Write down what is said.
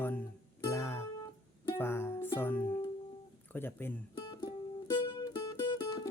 อน ลา ฟา ซอน ก็จะเป็น